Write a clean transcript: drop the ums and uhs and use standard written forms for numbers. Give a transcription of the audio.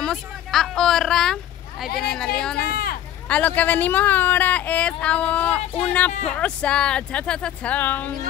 Vamos ahora. Ahí viene la leona. A lo que venimos ahora es a una posa. Ta, ta, ta, ta.